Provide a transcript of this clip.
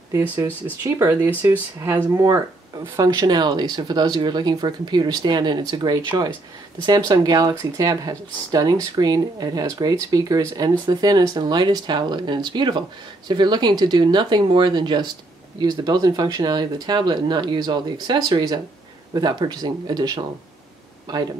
The ASUS is cheaper. The ASUS has more functionality, so for those of you who are looking for a computer stand-in, it's a great choice. The Samsung Galaxy Tab has a stunning screen, it has great speakers, and it's the thinnest and lightest tablet, and it's beautiful. So if you're looking to do nothing more than just use the built-in functionality of the tablet and not use all the accessories without purchasing additional items.